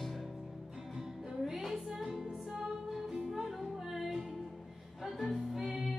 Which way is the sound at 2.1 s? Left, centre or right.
Centre.